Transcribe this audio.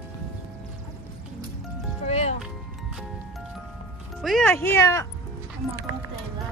For real. We are here. On my birthday.